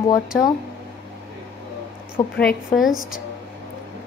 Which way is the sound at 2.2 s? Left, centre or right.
Left.